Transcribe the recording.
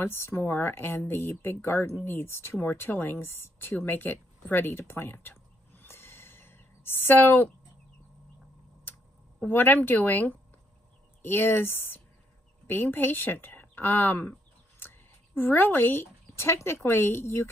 Once more, and the big garden needs 2 more tillings to make it ready to plant. So what I'm doing is being patient. Really, technically, you